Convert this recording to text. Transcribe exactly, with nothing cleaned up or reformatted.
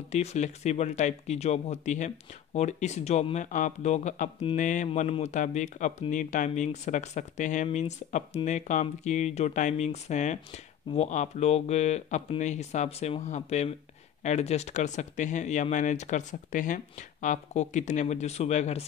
ही flexible type की job होती है और इस जॉब में आप लोग अपने मन मुताबिक अपनी टाइमिंग्स रख सकते हैं। मीन्स अपने काम की जो टाइमिंग्स हैं वो आप लोग अपने हिसाब से वहाँ पे एडजस्ट कर सकते हैं या मैनेज कर सकते हैं। आपको कितने बजे सुबह घर।